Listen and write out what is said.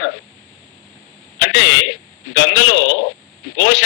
అంటే గంగలో.